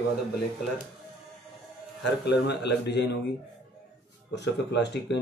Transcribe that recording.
बाद है black colour. हर colour में अलग डिजाइन होगी और सब पे प्लास्टिक पेंट।